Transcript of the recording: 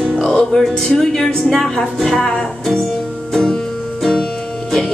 Over 2 years now have passed. Yeah.